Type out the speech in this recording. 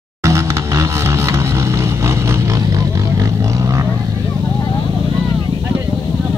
(no speech)